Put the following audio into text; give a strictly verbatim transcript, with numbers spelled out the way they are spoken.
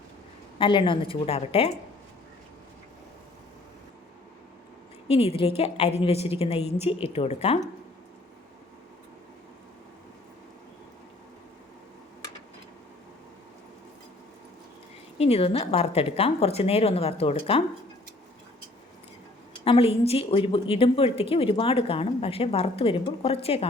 നല്ലെണ്ണ ഒന്ന് ചൂടാവട്ടെ. ഇനി ഇതിലേക്ക് അരിഞ്ഞു വെച്ചിരിക്കുന്ന ഇഞ്ചി ഇട്ട് കൊടുക്കാം. ഇനി ഇതൊന്ന് വറുത്തെടുക്കാം. കുറച്ച് നേരം ഒന്ന് വറുത്ത് കൊടുക്കാം. നമ്മൾ ഇഞ്ചി ഒരു ഇടുമ്പോഴത്തേക്ക് ഒരുപാട് കാണും, പക്ഷേ വറുത്ത് വരുമ്പോൾ കുറച്ചേ കാണും.